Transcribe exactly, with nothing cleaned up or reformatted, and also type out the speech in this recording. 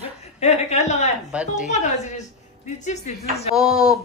Birthday. Oh.